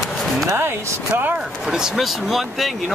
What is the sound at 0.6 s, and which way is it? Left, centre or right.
Speech, right.